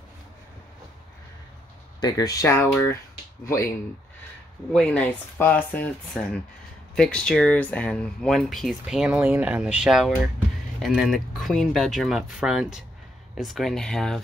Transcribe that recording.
Bigger shower, way, way nice faucets and fixtures and one-piece paneling on the shower. And then the queen bedroom up front is going to have